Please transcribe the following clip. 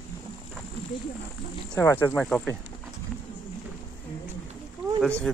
Ce faceți, măi, copii? Deci.